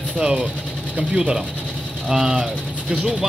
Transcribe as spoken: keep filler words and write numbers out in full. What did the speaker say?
Компьютером. А, скажу вам.